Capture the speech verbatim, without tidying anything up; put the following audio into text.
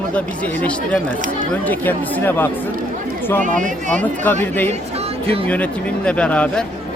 Konuda bizi eleştiremez. Önce kendisine baksın. Şu an Anıt, Anıtkabir'deyim. Tüm yönetimimle beraber.